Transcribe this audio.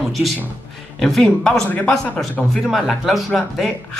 Muchísimo. En fin, vamos a ver qué pasa, pero se confirma la cláusula de